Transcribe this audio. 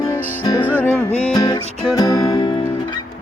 Nizarim hiç körüm.